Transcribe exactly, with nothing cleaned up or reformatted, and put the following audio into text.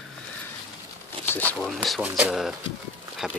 What's this one? This one's a